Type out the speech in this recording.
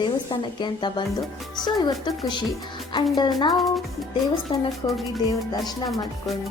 ದೇವಸ್ಥಾನಕ್ಕೆ ಅಂತ ಬಂದು, ಸೊ ಇವತ್ತು ಖುಷಿ. ಆ್ಯಂಡ್ ನಾವು ದೇವಸ್ಥಾನಕ್ಕೆ ಹೋಗಿ ದೇವ್ರ ದರ್ಶನ ಮಾಡಿಕೊಂಡು.